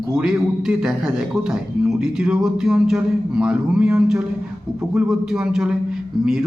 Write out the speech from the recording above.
গড়ে উঠতে দেখা যায় কোথায়? নদী তীরবর্তী অঞ্চলে, মালভূমি অঞ্চলে, উপকূলবর্তী অঞ্চলে, মেরু।